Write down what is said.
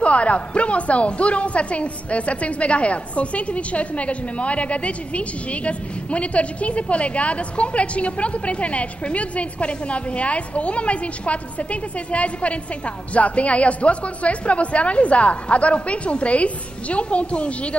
Agora, promoção Duron 700 MHz. Com 128 MB de memória, HD de 20 GB, monitor de 15 polegadas, completinho, pronto para internet, por R$ 1.249 ou uma mais 24 de R$ 76,40. Já tem aí as duas condições para você analisar. Agora o Pentium 3. De 1.1 GB.